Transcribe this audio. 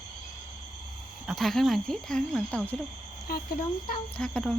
เอาทาข้างหลังสิทาข้างหลังเต่าสิลูก ทากระดองเต่า ทากระดอง